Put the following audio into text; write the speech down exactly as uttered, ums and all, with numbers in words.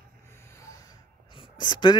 Split.